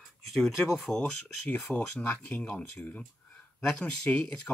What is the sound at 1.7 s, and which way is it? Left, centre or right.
Speech, left.